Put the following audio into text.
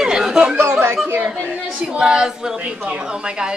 I'm going back here. She loves little people. Oh my God.